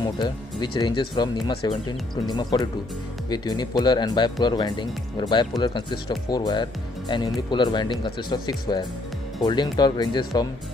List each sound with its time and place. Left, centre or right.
0.0 s speech: centre